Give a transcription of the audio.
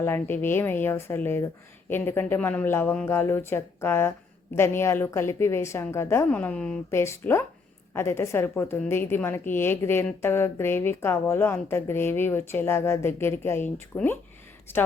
అలాంటివి ఏమి వేయవసరం లేదు. ఎందుకంటే మనం లవంగాలు, చెక్క, ధనియాలు కలిపి వేసాం కదా మనం పేస్ట్లో, అదైతే సరిపోతుంది. ఇది మనకి ఎంత గ్రేవీ కావాలో అంత గ్రేవీ వచ్చేలాగా దగ్గరికి అయించుకుని స్టవ్.